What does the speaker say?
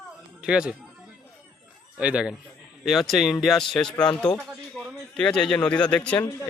ঠিক আছে। এই দেখেন, এই হচ্ছে ইন্ডিয়ার শেষ প্রান্ত, ঠিক আছে। এই যে নদীটা দেখছেন,